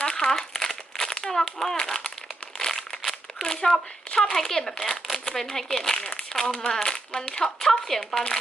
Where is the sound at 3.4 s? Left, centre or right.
Centre.